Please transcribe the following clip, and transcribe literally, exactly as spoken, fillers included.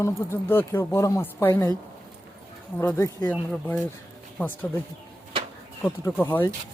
এখনো পর্যন্ত কেউ বড় মাছ পাই নাই। আমরা দেখি, আমরা ভাইয়ের মাছটা দেখি কতটুকু হয়।